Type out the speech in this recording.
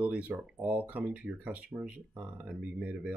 Are all coming to your customers and being made available.